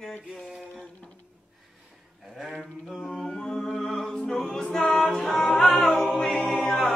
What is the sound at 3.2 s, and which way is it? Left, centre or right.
A capella, centre.